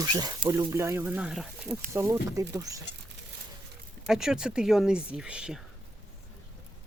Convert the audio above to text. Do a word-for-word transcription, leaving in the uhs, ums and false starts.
Дуже полюбляю виноград. Він солодкий дуже. А чого це ти його не з'їв ще?